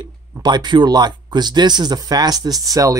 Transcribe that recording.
by pure luck, because this is the fastest selling.